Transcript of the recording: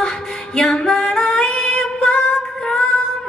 やまない。僕。